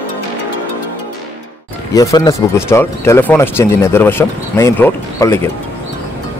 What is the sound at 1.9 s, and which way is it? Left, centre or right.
Speech, centre.